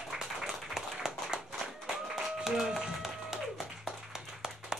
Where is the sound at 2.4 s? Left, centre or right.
Centre.